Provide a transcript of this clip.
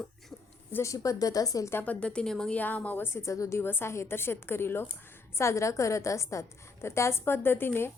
जशी पद्धत असेल त्या पद्धतीने मग या अमावस्येचा जो दिवस आहे तर शेतकरी लोक साजरा करत असतात. तर त्याच पद्धतीने.